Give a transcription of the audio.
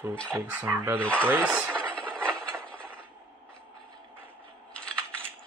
To take some better place.